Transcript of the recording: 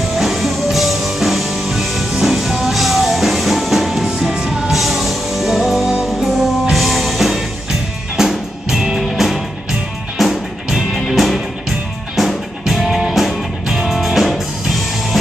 This is how love goes.